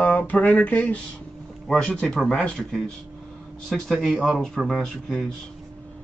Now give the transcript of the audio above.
Per inner case. Or I should say per master case. 6 to 8 autos per master case.